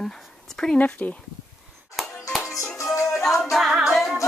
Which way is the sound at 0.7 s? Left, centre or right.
Left.